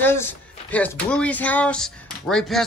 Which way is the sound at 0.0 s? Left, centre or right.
Centre.